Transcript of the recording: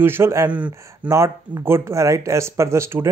Usual and not good, right, as per the student.